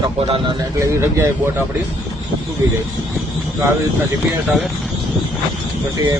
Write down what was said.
ટકોરાના, એટલે એ જગ્યાએ બોટ આપણી ડૂબી જાય. તો આવી રીતના જીપીએસ આવે. પછી.